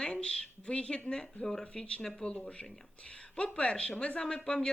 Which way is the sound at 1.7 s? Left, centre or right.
Centre.